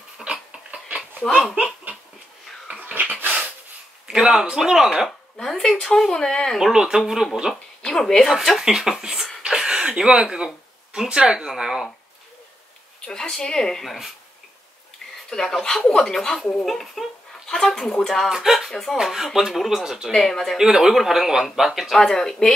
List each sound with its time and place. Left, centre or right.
0.2 s dog: centre
1.2 s speech: centre
2.7 s a sound: right
4.1 s a man's voice: centre
5.4 s speech: centre
6.6 s a man's voice: centre
7.8 s a woman's voice: centre
13.0 s speech: centre
15.2 s a man's voice: centre
18.7 s speech: centre
20.1 s speech: centre
20.5 s a man's voice: centre